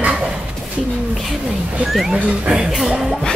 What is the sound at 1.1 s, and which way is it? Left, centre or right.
Speech, centre.